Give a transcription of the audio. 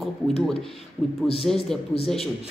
Up with what? We possess their possession.